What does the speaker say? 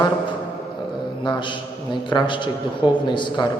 Наш найкращий духовний скарб.